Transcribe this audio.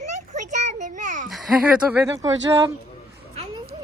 Kocan değil mi? Evet, o benim kocam. Annesi.